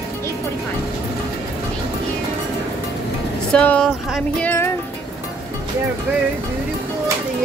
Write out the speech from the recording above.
8:45. Thank you. So I'm here. They're very beautiful.